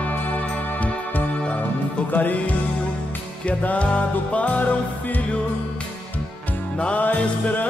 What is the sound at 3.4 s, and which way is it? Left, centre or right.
Music, left.